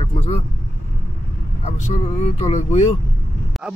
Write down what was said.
छ। अब सर तल गयो। अब।